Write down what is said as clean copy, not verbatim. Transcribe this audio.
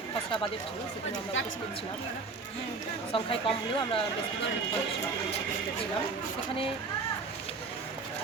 খসড়া বাজেট ছিল, সেখানে আমরা উপস্থিত ছিলাম। সংখ্যায় কম হলেও আমরা বেশ কিছু পঞ্চায়েত সমিতির উপস্থিত ছিলাম সেখানে।